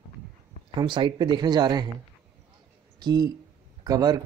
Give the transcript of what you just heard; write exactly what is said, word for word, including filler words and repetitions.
हम साइट पे देखने जा रहे हैं कि कवर।